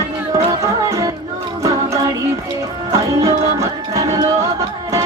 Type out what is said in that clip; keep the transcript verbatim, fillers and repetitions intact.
আবার আইলো মা বাড়িতে, আইলো আমার প্রাণ লো আবার।